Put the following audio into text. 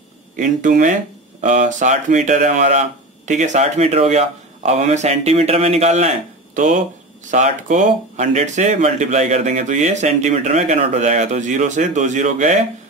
Into में 60 metre है हमारा, ठीक है, 60 मीटर हो गया। अब हमें सेंटीमीटर में निकालना है तो 60 को 100 से मल्टीप्लाई कर देंगे तो ये सेंटीमीटर में कन्वर्ट हो जाएगा। तो 0 से 2 0 गए।